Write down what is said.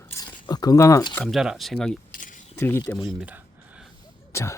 건강한 감자라 생각이 들기 때문입니다. 자,